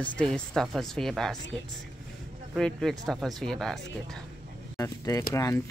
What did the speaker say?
Day stuffers for your baskets. Great, great stuffers for your basket. Of the grand.